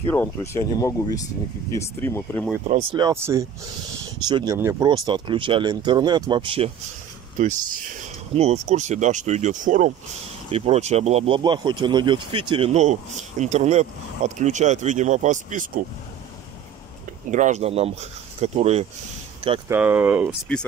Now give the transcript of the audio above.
То есть я не могу вести никакие стримы, прямые трансляции. Сегодня мне просто отключали интернет вообще. То есть, ну, вы в курсе, да, что идет форум и прочее, бла-бла-бла. Хоть он идет в Питере, но интернет отключает, видимо, по списку гражданам, которые как-то в список.